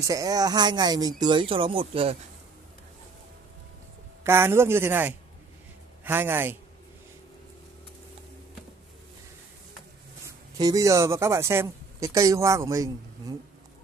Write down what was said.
Sẽ 2 ngày mình tưới cho nó một ca nước như thế này, 2 ngày. Thì bây giờ các bạn xem cái cây hoa của mình.